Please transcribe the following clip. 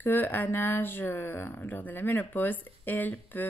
Qu'à un âge, lors de la ménopause, elle peut